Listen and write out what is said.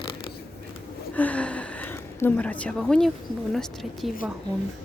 Нумерація вагонів, бо у нас третій вагон.